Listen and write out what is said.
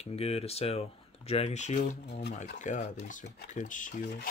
Good to sell. The Dragon Shield. Oh my god, these are good shields.